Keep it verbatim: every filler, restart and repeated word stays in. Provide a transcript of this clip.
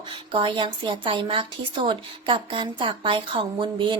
ก็ยังเสียใจมากที่สุดกับการจากไปของมุนบิน